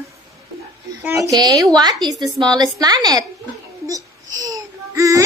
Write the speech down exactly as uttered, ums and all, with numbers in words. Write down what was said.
Okay, what is the smallest planet? The